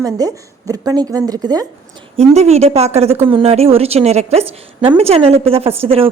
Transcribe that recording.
வந்து விற்பனைக்கு வந்திருக்குது. இந்த வீடை பார்க்குறதுக்கு முன்னாடி ஒரு சின்ன ரெக்வெஸ்ட், நம்ம சேனல் இப்போ தான் ஃபஸ்ட்டு தடவை.